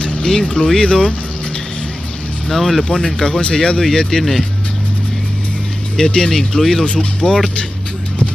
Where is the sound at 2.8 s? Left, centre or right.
Left.